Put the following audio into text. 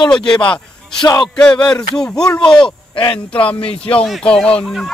Lo lleva Saque versus Fulbo en transmisión con.